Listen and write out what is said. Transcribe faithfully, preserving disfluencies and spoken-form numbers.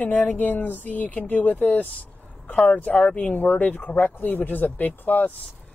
Shenanigans you can do with this. Cards are being worded correctly, which is a big plus.